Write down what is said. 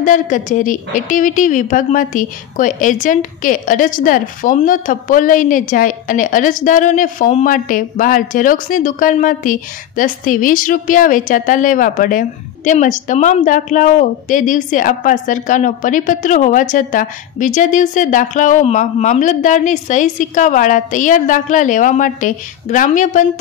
કચેરી એટીવીટી વિભાગમાંથી કોઈ એજન્ટ કે અરજદાર ફોર્મનો થપ્પો લઈને જાય અને અરજદારોને ફોર્મ માટે બહાર ઝેરોક્સની દુકાનમાંથી 10થી 20 રૂપિયા વેચાતા લેવા પડે. તેમજ તમામ દાખલાઓ તે દિવસે આપવા સરકારનો પરિપત્ર હોવા છતાં બીજા દિવસે દાખલાઓમાં મામલતદારની સહી સિક્કાવાળા તૈયાર દાખલા લેવા માટે ગ્રામ્ય.